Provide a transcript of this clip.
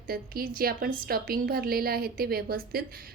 की जे आपण स्टफिंग भरलेलं आहे ते व्यवस्थित.